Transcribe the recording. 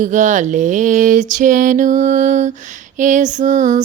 లేచెను యేసు.